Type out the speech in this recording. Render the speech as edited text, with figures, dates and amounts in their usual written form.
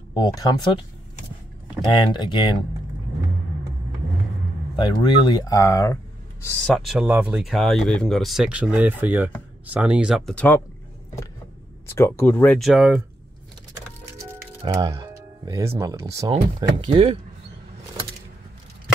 or comfort. And again, they really are such a lovely car. You've even got a section there for your sunnies up the top. It's got good rego. Ah, there's my little song. Thank you.